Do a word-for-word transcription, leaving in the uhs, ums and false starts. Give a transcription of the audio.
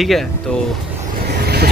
ठीक है। तो।